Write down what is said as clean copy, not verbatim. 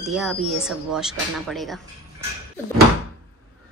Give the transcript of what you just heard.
दिया, अभी ये सब वॉश करना पड़ेगा।